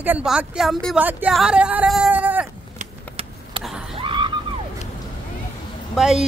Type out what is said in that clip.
भागते हम भी भागते, अरे अरे भाई।